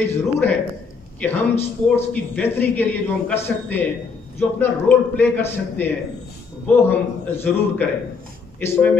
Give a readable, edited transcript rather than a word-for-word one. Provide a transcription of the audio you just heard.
ज़रूर है कि हम स्पोर्ट्स की बेहतरी के लिए जो हम कर सकते हैं, जो अपना रोल प्ले कर सकते हैं, वो हम ज़रूर करें। इसमें।